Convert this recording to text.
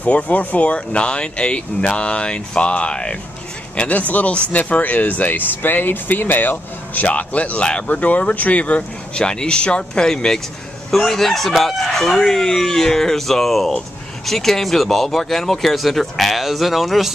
444-9895. And this little sniffer is a spayed female chocolate Labrador Retriever, Chinese Shar-Pei mix, who we think's about 3 years old. She came to the Baldwin Park Animal Care Center as an owner.